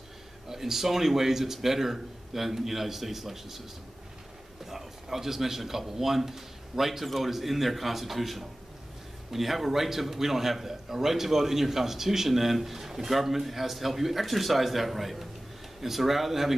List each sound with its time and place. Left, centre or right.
0.5 s a man's voice: centre
4.6 s a man's voice: centre